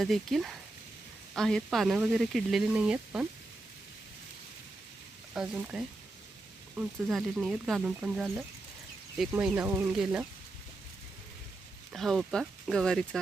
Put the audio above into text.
देखील आहेत, पानं वगैरे किडलेली नाही आहेत, पण अजून काय उंच झालेली नाही आहेत. घालून पण झालं, एक महिना होऊन गेला. हा ओपा गवारीचा.